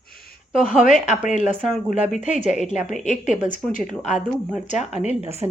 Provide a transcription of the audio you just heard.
તો હવે આપણે લસણ ગુલાબી થઈ જાય એટલે આપણે 1 ટેબલ સ્પૂન જેટલું આદું, મરચાં અને લસણ.